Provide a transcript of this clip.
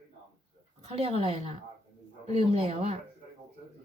เขาเรียกอะไรล่ะ ลืมแล้วอะ